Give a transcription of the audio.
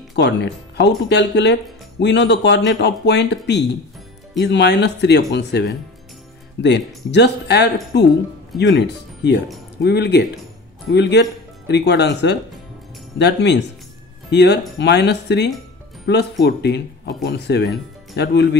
Coordinates. How to calculate? We know the coordinate of point P is minus 3 upon 7. Then just add 2 units here. We will get required answer. That means here minus 3 plus 14 upon 7, that will be